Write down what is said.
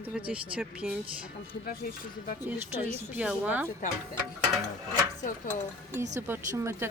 25. A tam chyba, że jeszcze zobaczę. Jeszcze jest biała. Zobaczę tamten. Jak co to I zobaczymy.